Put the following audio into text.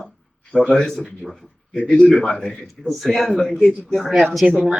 ဒေါက်တာရဲ့စနေပါကျေးဇူးတင်ပါတယ် ဆရာလည်းကျေးဇူးတင် ကျေးဇူးပါ။